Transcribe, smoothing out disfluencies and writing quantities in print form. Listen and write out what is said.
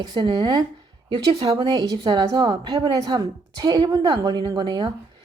X는 64분의 24라서 8분의 3, 채 1분도 안 걸리는 거네요.